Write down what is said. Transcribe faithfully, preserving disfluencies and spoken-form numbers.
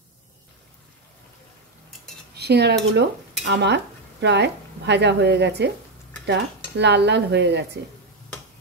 সিঙ্গারাগুলো আমার প্রায় ভাজা হয়ে গেছে, এটা লাল লাল হয়ে গেছে।